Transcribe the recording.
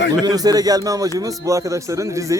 Bugün Rize'ye gelme amacımız bu arkadaşların Rize'yi